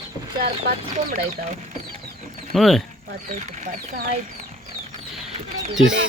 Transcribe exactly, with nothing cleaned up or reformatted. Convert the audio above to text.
चार पाच कोंबडा आहेत अहो. होय. पाच आहेत, पाच सहा आहेत. ते.